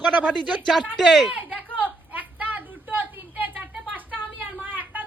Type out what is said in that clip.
কটা ফাটিয়েছো? চারটে। দেখো, একটা, দুটো, তিনটে, চারটে, পাঁচটা আমি আর মা একটা।